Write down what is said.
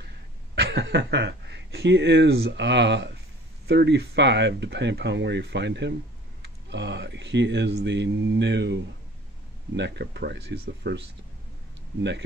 He is 35, depending upon where you find him. He is the new NECA price. He's the first NECA.